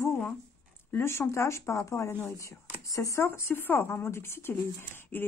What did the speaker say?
Hein, le chantage par rapport à la nourriture. Ça sort, c'est fort, hein, mon Dixit, il est.